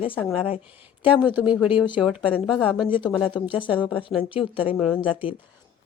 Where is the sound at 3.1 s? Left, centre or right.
Centre.